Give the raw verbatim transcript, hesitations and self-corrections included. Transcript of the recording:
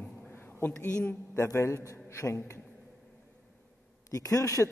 Und ihn der Welt schenken. Die Kirche.